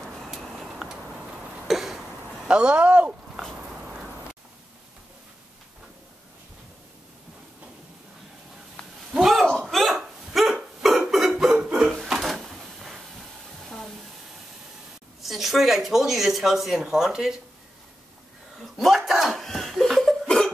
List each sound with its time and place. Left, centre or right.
0.0 s a sound: centre
9.1 s hiccup: centre
11.6 s a sound: centre
12.1 s drawer open or close: centre
15.2 s speech: centre
18.6 s chuckle: centre